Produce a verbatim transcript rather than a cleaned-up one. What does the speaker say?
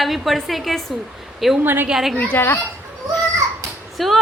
આવી પડશે કે શું, એવું મને ક્યારેક વિચાર. શું?